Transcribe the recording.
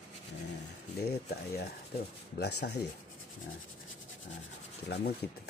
Dia tak payah tu, belasah je. Lama kita.